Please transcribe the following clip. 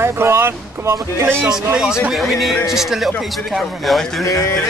Come on, come on. Please, please, we need just a little piece of camera. Yeah, he's doing it.